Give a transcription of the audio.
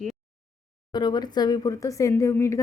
बरोबर चवीपुरतं सेंधव मीठ.